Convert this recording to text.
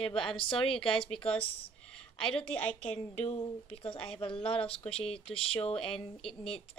But I'm sorry you guys, because I don't think I can do, because I have a lot of squishy to show and it needs